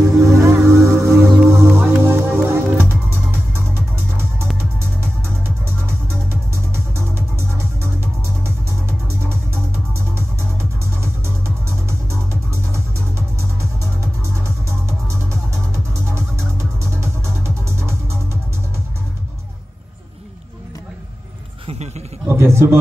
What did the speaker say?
Okay, super.